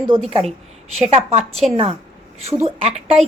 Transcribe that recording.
অধিকারী, সেটা পাচ্ছেন না। শুধু একটাই।